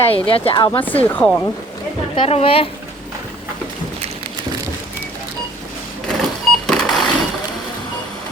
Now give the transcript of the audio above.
เดี๋ยวจะเอามาซื้อของ Terve.